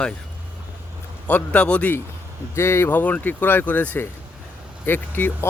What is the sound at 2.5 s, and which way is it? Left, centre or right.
Speech, left.